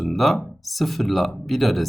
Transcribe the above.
0 ile 1 arası.